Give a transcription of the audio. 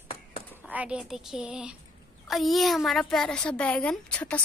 और ये देखिए, और ये हमारा प्यारा सा बैगन छोटा।